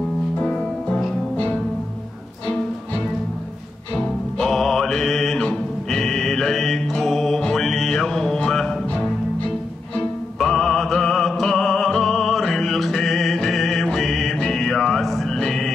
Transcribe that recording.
أعلن إليكم اليوم بعد قرار الخديوي بعزل.